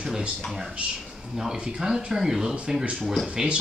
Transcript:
Interlace the hands. Now, if you kind of turn your little fingers toward the face.